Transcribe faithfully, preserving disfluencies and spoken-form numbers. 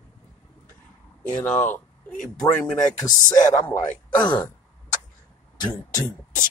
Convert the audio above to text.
You know, he bring me that cassette. I'm like, uh. Dun, dun,